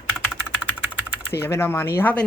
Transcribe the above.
สีจะเป็นประมาณนี้ถ้าเป็น